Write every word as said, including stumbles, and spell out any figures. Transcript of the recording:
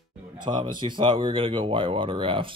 Thomas, you thought we were gonna go whitewater rafting.